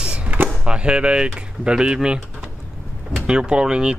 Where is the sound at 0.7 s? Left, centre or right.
Centre.